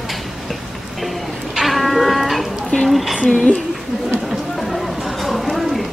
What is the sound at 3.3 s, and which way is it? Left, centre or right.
Speech, centre.